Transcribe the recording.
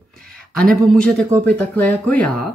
A nebo můžete koupit takhle jako já.